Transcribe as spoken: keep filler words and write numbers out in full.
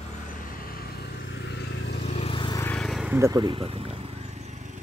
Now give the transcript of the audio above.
இந்த கொடி பார்த்தீங்களா?